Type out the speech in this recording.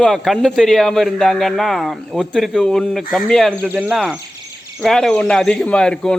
கண்ணு தெரியாமல் இருந்தாங்கன்னா ஒருத்தருக்கு ஒன்று கம்மியாக இருந்ததுன்னா வேறு ஒன்று அதிகமாக இருக்கும்.